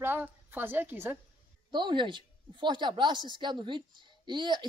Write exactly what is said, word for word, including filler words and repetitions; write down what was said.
Pra fazer aqui, certo? Então, gente, um forte abraço, se inscreve no vídeo e